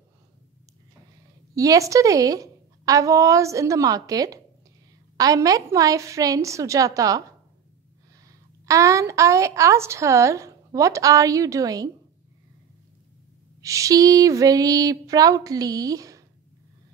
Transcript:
Yesterday, I was in the market. I met my friend Sujata and I asked her, "What are you doing?" She very proudly